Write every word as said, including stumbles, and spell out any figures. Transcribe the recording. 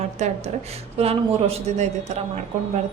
ಮಾಡ್ತಾ ಇರ್ತಾರೆ. ಸೊ ನಾನು ಮೂರು ವರ್ಷದಿಂದ ಇದೇ ಥರ ಮಾಡ್ಕೊಂಡು ಬರ್ತಾ.